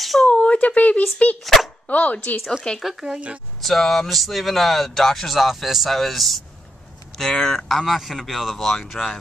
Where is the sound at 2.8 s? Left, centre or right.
Centre.